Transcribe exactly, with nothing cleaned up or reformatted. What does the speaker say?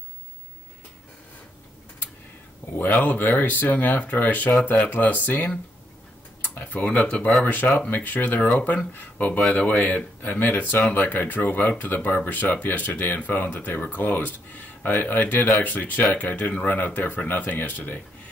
Well, very soon after I shot that last scene, I phoned up the barber shop, make sure they're open. Oh, by the way, it, I made it sound like I drove out to the barber shop yesterday and found that they were closed. I, I did actually check. I didn't run out there for nothing yesterday.